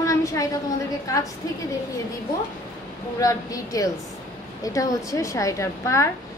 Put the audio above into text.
আমি শাড়িটা তোমাদেরকে কাছ থেকে দেখিয়ে দিব পুরা ডিটেলস। এটা হচ্ছে শাড়িটার পাড়।